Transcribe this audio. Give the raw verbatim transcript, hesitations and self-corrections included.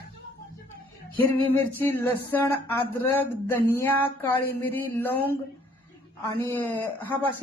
हिरवी मिरची, लसण, अद्रक, धनिया, काळी मिरी, लवंग आणि हा.